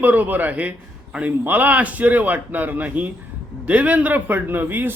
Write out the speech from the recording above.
बरोबर आहे आणि मला आश्चर्य वाटणार नाही, देवेंद्र फडणवीस.